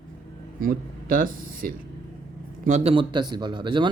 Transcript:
মুত্তাসিল, মধ্যে মুত্তাসিল বলা হবে। যেমন।